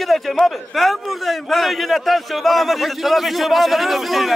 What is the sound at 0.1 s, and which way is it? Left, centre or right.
A man's voice, centre.